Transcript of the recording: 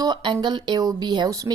तो angle AOB है उसमें।